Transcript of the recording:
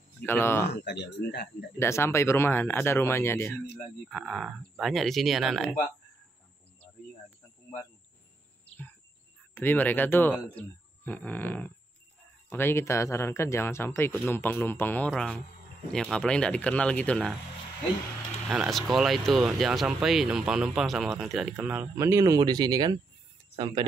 Kalau Di perumahan kah dia? Enggak, enggak sampai perumahan, ada rumahnya dia. Di sini lagi. Banyak di sini anak-anak. Kampung, Pak. Kampung Baru ya, di Kampung Baru. Tapi mereka tuh, makanya kita sarankan jangan sampai ikut numpang-numpang orang yang apalagi tidak dikenal gitu nah. Anak sekolah itu jangan sampai numpang-numpang sama orang tidak dikenal. Mending nunggu di sini kan sampai.